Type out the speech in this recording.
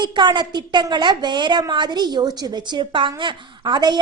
திட்டங்களை வேற மாதிரி யோசிச்சு வச்சிருப்பாங்க. அதை.